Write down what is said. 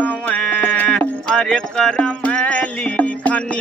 अरे करम लिखनी।